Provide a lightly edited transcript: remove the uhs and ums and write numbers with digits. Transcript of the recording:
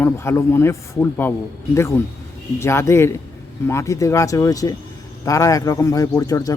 আমরা ভালো মানের ফুল পাবো। দেখুন, যাদের মাটিতে গাছ রয়েছে তারা একরকমভাবে পরিচর্যা।